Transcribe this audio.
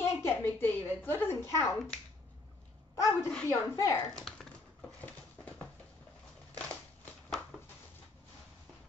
Can't get McDavid, so that doesn't count. That would just be unfair.